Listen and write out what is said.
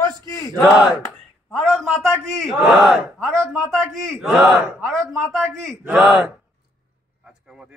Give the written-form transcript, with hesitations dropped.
কি জয়। ভারত মাতা কি জয়। ভারত মাতা কি জয়। ভারত মাতা কি জয়। আজকে আমাদের।